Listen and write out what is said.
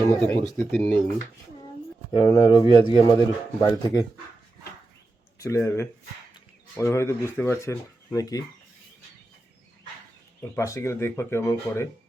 মতো পরিস্থিতি নেই, কেননা রবি আজকে আমাদের বাড়ি থেকে চলে যাবে। ওই হয়তো বুঝতে পারছেন নাকি, ওর পাশে গেলে দেখবা কেমন করে।